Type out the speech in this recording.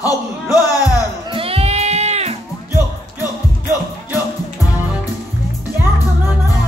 Hồng Loan. Vô vô vô vô. Dạ, Hồng Loan.